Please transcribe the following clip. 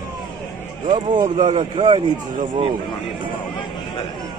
Da Bog da ga krajnici za Bog.